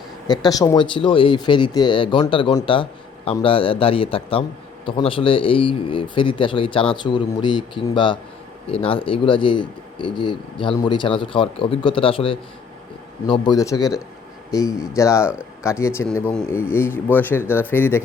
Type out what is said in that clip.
একটা সময় ছিল এই ফেরিতে ঘন্টার ঘন্টা আমরা দাঁড়িয়ে থাকতাম। তখন আসলে এই ফেরিতে আসলে এই চানাচুর, মুড়ি কিংবা না এগুলা যে এই যে ঝালমুড়ি, চানাচুর খাওয়ার অভিজ্ঞতাটা আসলে 90 দশকের এই যারা কাটিয়েছেন এবং এই বয়সের যারা ফেরি দেখে।